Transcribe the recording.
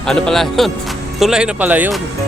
Ano pala yun? Tulay na pala yun.